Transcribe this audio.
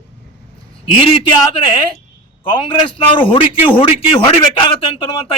ಈ ರೀತಿ ಆದ್ರೆ ಕಾಂಗ್ರೆಸ್ನವರು ಹುಡುಕಿ ಹುಡುಕಿ ಹೊಡಿಬೇಕಾಗತ್ತೆ ಅಂತನ್ನುವಂತ.